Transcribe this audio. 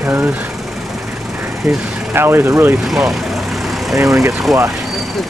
Because his alleys are really small. I didn't want to get squashed.